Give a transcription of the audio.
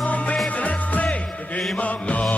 Baby, let's play the game of love.